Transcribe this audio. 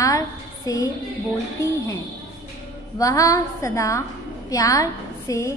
से बोलती हैं। वह सदा प्यार से।